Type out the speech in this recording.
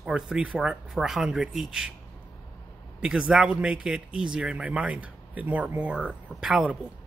or 3 for 100 each, because that would make it easier in my mind, it more palatable.